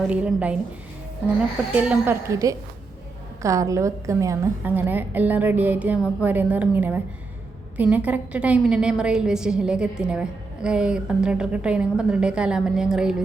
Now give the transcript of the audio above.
ഉണ്ടായിന്. അങ്ങനെ പെട്ടിയെല്ലാം പറക്കിയിട്ട് കാറിൽ വെക്കുന്നതാണ്. അങ്ങനെ എല്ലാം റെഡിയായിട്ട് ഞങ്ങൾ പുരേന്ന് ഇറങ്ങിനവേ. പിന്നെ കറക്റ്റ് ടൈമിന് തന്നെ നമ്മൾ റെയിൽവേ സ്റ്റേഷനിലേക്ക് എത്തിനവേ. 12:30-ക്ക് ട്രെയിനെങ്കിൽ 12:15 ഞങ്ങൾ റെയിൽവേ.